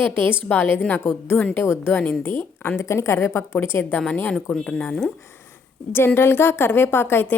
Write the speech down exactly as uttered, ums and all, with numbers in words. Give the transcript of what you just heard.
Taste బాగాలేదు, నాకు వద్దు అంటే వద్దు అనింది. అందుకని కరివేపాకు పొడి చేద్దామని అనుకుంటున్నాను. జనరల్గా కరివేపాకు అయితే.